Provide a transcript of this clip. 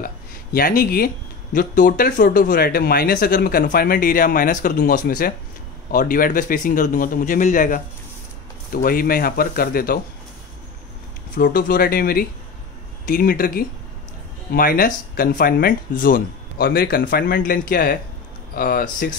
यानी कि जो total floor to floor height है माइनस अगर मैं confinement area minus कर दूंगा उसमें से और divide by spacing कर दूंगा तो मुझे मिल जाएगा। तो वही मैं यहाँ पर कर देता हूँ। Floor to floor height है मेरी 3 मीटर की minus confinement zone, और मेरी कन्फाइनमेंट लेंथ क्या है 6।